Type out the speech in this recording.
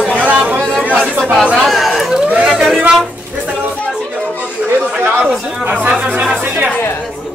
Señora, ¿puede dar un pasito para atrás? Señora, acá arriba. De este lado, señora Silvia, por favor. Acá abajo, señora, por favor, señora Silvia.